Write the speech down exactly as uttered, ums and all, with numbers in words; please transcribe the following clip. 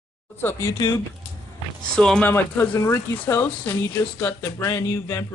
What's up, YouTube? So I'm at my cousin Ricky's house, and he just got the brand new Vampir.